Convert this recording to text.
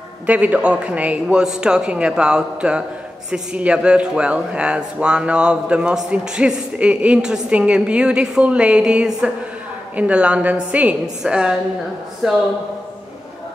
David Hockney was talking about Cecilia Birtwell as one of the most interesting and beautiful ladies in the London scenes. And so.